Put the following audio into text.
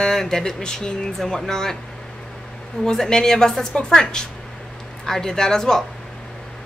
Debit machines and whatnot. There wasn't many of us that spoke French. I did that as well.